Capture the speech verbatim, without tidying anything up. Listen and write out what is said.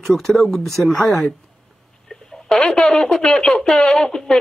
Joogtada u gudbiseen maxay ahayd? Arrintaanu guddiga joogtada u gudbin.